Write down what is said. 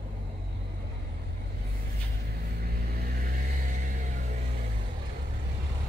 (no speech)